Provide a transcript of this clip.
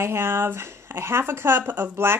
I have a half a cup of black